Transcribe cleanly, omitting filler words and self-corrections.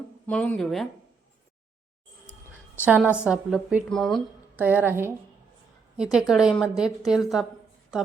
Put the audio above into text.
मळून घेऊया. छान असं आपलं पीठ मळून तयार आहे. इथे कढईमध्ये तेल ताप.